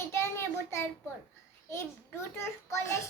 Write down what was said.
এটা নেব, তারপর এই দুটো কলেজ।